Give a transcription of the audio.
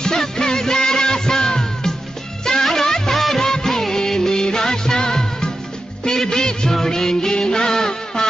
सुख जरा सा, चारों तरफ है निराशा, फिर भी छोड़ेंगे ना।